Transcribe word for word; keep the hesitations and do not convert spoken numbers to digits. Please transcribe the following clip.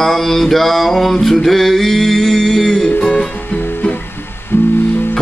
Come down today.